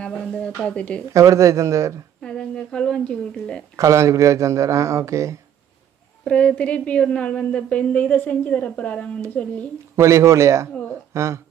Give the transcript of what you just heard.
வந்து பார்த்துட்டு. எவர் தைச்சு தந்தவர்? அது அங்கே களுவாஞ்சி வீட்டில். களுவாஞ்சிக்குடி வச்சு தந்தார். ஆ, ஓகே. அப்புறம் திருப்பி ஒரு நாள் வந்தப்போ இந்த இதை செஞ்சு தரப்போறாங்கன்னு சொல்லி. வெளிகோலையா? ஓ. ஆ.